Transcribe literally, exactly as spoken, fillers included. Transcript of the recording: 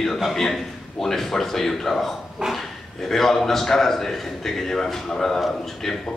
También un esfuerzo y un trabajo. Eh, veo algunas caras de gente que lleva en Fuenlabrada mucho tiempo.